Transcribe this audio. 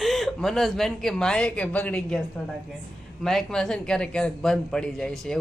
મનોજભાઈ કે માયક બગડી ગયા છે થોડાક. માઇકમાં છે ને ક્યારેક ક્યારેક બંધ પડી જાય છે.